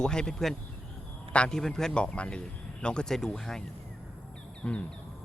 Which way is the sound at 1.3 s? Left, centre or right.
Left.